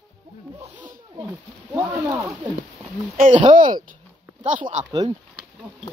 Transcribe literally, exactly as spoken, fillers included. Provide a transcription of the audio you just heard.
It hurt. That's what happened.